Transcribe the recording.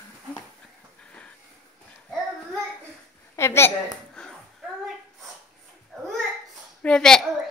Ribbit. Ribbit.